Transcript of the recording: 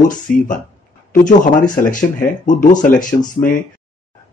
4C1। तो जो हमारी सिलेक्शन है वो दो सिलेक्शंस में।